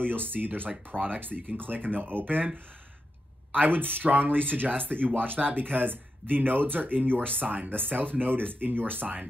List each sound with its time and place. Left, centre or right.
0.0 s speech: right